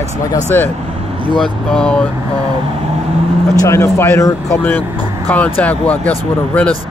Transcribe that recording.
Like I said, you are a China fighter coming in contact with, I guess, with a